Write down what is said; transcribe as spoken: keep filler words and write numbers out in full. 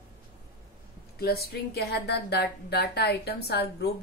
Clustering क्या है? The data items are group.